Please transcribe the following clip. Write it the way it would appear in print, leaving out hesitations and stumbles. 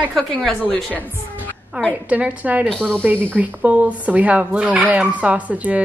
My cooking resolutions. All right, dinner tonight is little baby Greek bowls. So we have little lamb sausages.